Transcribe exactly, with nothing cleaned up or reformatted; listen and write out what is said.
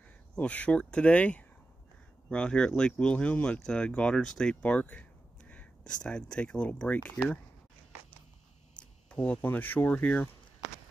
A little short today. We're out here at Lake Wilhelm at uh, Goddard State Park. Decided to take a little break here. Pull up on the shore here.